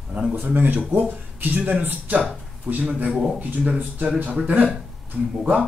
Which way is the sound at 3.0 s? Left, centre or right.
Right.